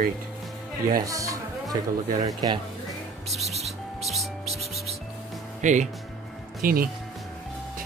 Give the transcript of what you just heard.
Great. Yes. Take a look at our cat. Psst, psst, psst, psst, psst, psst. Hey, Teeny.